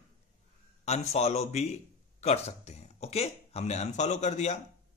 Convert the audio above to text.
Unfollow भी कर सकते हैं। ओके, हमने अनफॉलो कर दिया।